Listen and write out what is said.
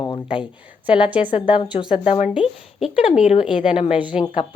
బాగుంటాయి. సో ఎలా చేసేద్దాం చూసేద్దామండి. ఇక్కడ మీరు ఏదైనా మెజరింగ్ కప్